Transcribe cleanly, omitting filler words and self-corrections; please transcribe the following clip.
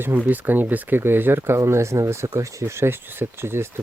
Jesteśmy blisko Niebieskiego Jeziorka, ono jest na wysokości 630